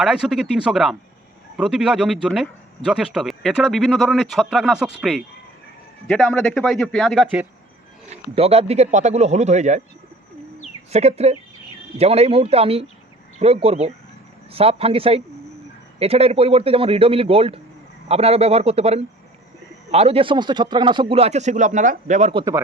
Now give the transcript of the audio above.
250 থেকে 300 গ্রাম প্রতি বিঘা জমির জন্যে যথেষ্ট হবে। এছাড়া বিভিন্ন ধরনের ছত্রাকনাশক স্প্রে, যেটা আমরা দেখতে পাই যে পেঁয়াজ গাছের ডগার দিকের পাতাগুলো হলুদ হয়ে যায়, সেক্ষেত্রে যেমন এই মুহূর্তে আমি প্রয়োগ করব সাফ ফাঙ্গিসাইড। এছাড়া এর পরিবর্তে যেমন রিডোমিল গোল্ড আপনারা ব্যবহার করতে পারেন। আরও যে সমস্ত ছত্রাকনাশকগুলো আছে সেগুলো আপনারা ব্যবহার করতে পারেন।